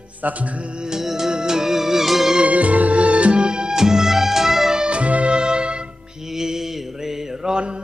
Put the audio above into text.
สักคืน พี่เร่ร่อน